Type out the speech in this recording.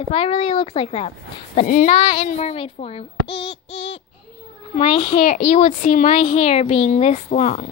If I really looked like that, but not in mermaid form. My hair, you would see my hair being this long.